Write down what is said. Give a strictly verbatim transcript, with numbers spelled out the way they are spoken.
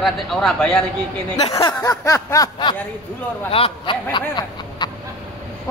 Ora bayar iki kene. Bayar iki dulur, Mas. Bayar, bayar, bayar.